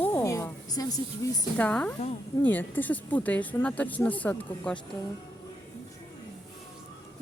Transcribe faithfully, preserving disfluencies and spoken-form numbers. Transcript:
Ні, сімдесят вісім. Так? Так. Ні, ти щось путаєш, вона точно сотку коштувала.